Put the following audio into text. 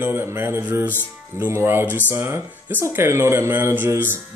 Know that manager's numerology sign. It's okay to know that manager's